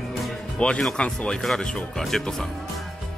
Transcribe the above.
お味の感想はいかがでしょうか、ジェットさん。